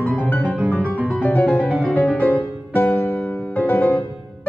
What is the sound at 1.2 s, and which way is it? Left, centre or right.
Music, left.